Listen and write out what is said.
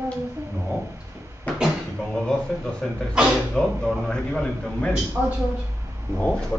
No. Si pongo 12, 12 entre 6 es 2, 2 no es equivalente a un medio. 8, 8. No.